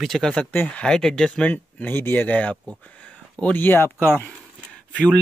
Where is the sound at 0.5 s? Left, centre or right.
Left.